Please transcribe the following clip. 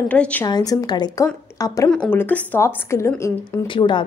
பண்ணுற சான்ஸும் கிடைக்கும். அப்புறம் உங்களுக்கு சாஃப்ட் ஸ்கில்லும் இன்க்ளூட் ஆகும்.